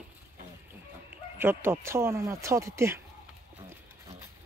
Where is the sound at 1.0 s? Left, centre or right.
Centre.